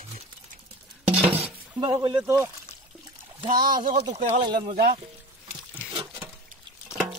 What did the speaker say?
কইলে তো যা আছে কত খেয়ে ফেলাইলাম যা।